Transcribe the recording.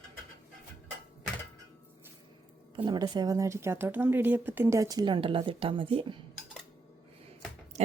അപ്പോൾ നമ്മുടെ സേവനാഴിക്കകത്തോട്ട് നമ്മുടെ ഇടിയപ്പത്തിന്റെ ആ ചില്ലുണ്ടല്ലോ, അതിട്ടാൽ മതി.